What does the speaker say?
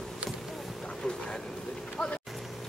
앞으로 가야 되는데.